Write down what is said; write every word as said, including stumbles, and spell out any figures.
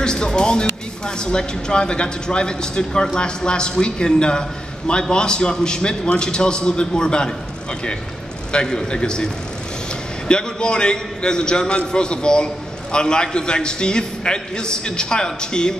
Here's the all-new B-Class electric drive. I got to drive it in Stuttgart last, last week, and uh, my boss, Joachim Schmidt, why don't you tell us a little bit more about it? Okay, thank you, thank you, Steve. Yeah, good morning, ladies and gentlemen. First of all, I'd like to thank Steve and his entire team.